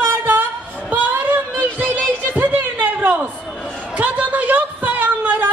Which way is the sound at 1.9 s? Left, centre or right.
Right.